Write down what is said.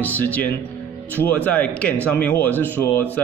时间，除了在 game 上面，或者是说在。